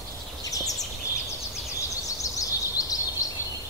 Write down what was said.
(no speech)